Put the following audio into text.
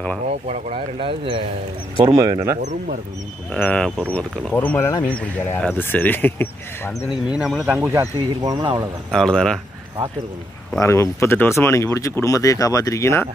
கோவப்படக்கூடாது. ரெண்டாவது பொறுமை வேணும்னா பொறுமை இருக்கணும். மீன் பிடிக்க. பொறுமை இருக்கணும். பொறுமை இல்லைன்னா மீன் பிடிக்கல. அது சரி. வந்து இன்னைக்கு மீன் நம்மளும் தங்குச்சி அத்து வீசிட்டு போனோம்னா அவ்வளோதான். அவ்வளோதானா? பார்த்துருக்கணும். பாருங்க, 38 வருஷமாக நீங்கள் பிடிச்சி குடும்பத்தையே காப்பாற்றிருக்கீங்கன்னா.